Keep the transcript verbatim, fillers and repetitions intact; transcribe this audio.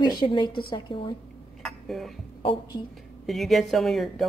We should make the second one. Yeah. Oh, gee. Did you get some of your